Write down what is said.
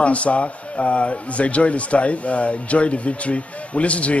Sir, he's enjoying his time, enjoying the victory. We'll listen to